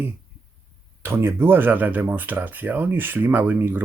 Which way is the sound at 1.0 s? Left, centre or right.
Right.